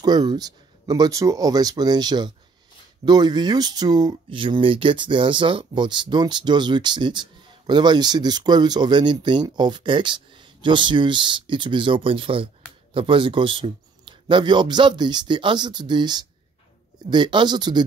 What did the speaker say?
Square root. Number 2 of exponential. Though if you use 2, you may get the answer, but don't just risk it. Whenever you see the square root of anything of x, just use it to be 0.5. The price equals 2. Now, if you observe this, the answer to the